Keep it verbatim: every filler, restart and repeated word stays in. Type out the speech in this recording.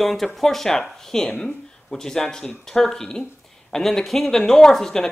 Going to push at him, which is actually Turkey, and then the king of the north is going to